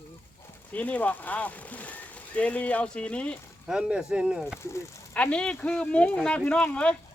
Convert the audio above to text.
สีนี้บอกเอาเจลีเอาสีนี้ อันนี้คือมุ้งนะพี่น้องเอ้ย